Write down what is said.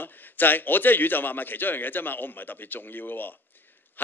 就係我只係宇宙萬物其中一樣嘢啫嘛，我唔係特別重要嘅喎。